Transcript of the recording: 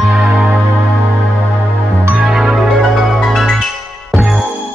(no speech)